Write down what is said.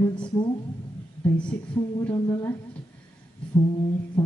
Once more, basic forward on the left, 4,